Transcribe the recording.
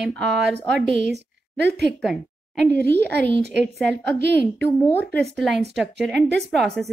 Hours or days, will thicken and rearrange itself again to more crystalline structure, and this process